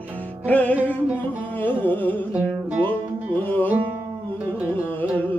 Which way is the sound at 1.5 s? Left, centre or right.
Left.